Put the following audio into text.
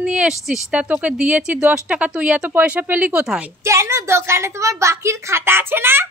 নিয়ে এসছিস, তা তোকে দিয়েছি 10 টাকা, তুই এত পয়সা পেলি কোথায়? কেন, দোকানে তোমার বাকির খাতা আছে না?